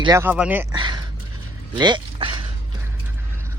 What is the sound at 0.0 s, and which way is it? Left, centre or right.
Speech, centre.